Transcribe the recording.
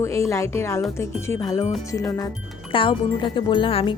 এই লাইটের আলোতে কিছুই ভালো হচ্ছিল না, তাও বনুটাকে বললাম আমি।